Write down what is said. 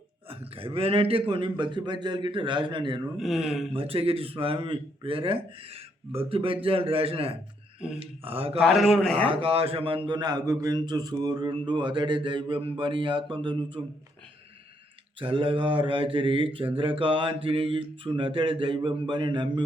కవి అంటే కొన్ని భక్తి పద్యాలు గిట్ట రాసిన నేను. మత్స్యగిరి స్వామి పేర భక్తి పద్యాలు రాసిన. పాటలు కూడా ఉన్నాయా? ఆకాశమందున అగుపించు సూర్యుండు అతడి దైవం పని ఆత్మధనుచు చల్లగా రాత్రి చంద్రకాంతిని ఇచ్చు నతడి దైవం పని నమ్మి.